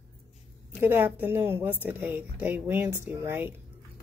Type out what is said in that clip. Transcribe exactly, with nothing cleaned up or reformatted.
Good afternoon. What's today? Today Wednesday, right?